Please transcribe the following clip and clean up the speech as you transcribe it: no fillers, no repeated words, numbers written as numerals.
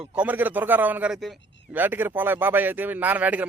కొమరగిరి దుర్గారావణ గారు అయితే, వేటగిరి పోలయ్య బాబాయ్ అయితే, నాన్న వేటగిరి.